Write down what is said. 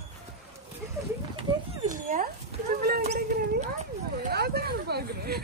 இல்லையா? இவ்வளவு கிடக்கிறது. அதான் பாக்குறேன்.